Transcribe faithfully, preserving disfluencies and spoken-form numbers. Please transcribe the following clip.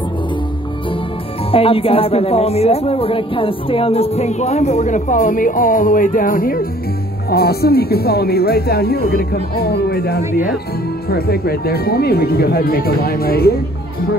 And you guys can follow me this way. We're gonna kind of stay on this pink line, but we're gonna follow me all the way down here. Awesome. You can follow me right down here. We're gonna come all the way down to the edge. Perfect, right there for me. And we can go ahead and make a line right here.